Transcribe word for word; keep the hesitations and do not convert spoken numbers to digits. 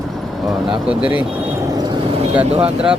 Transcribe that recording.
Oh, nako diri. Ikaduhang drop.